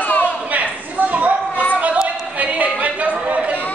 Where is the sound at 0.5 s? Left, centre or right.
Right.